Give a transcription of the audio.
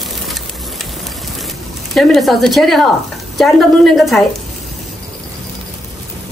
这没得啥子切的哈，简单弄两个菜。